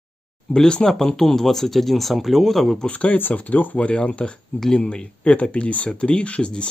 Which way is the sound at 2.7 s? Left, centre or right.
Left.